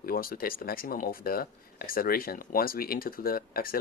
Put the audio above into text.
We want to test the maximum of the acceleration. Once we enter to the